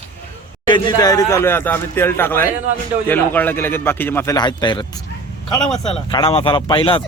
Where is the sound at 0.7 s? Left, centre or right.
Centre.